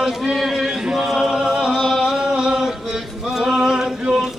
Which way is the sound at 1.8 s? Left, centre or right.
Centre.